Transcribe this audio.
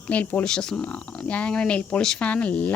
Nail പോളിഷസും. ഞാനങ്ങനെ nail polish ഫാനല്ല.